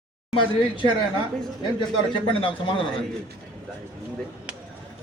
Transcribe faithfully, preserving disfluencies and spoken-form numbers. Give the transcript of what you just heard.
మాదిరి ఇచ్చారు ఆయన. ఏం చెప్తారో చెప్పండి నాకు సమాధానం. దానికి ముందే.